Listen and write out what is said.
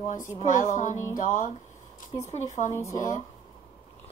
You want to see Milo funny. Dog? He's pretty funny too. Yeah.